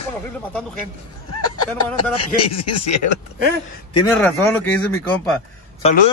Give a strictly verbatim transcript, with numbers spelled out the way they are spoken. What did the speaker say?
Con los rifles matando gente. Ya no van a andar a pie. Sí, sí, es cierto. ¿Eh? Tiene razón lo que dice mi compa. Saludos.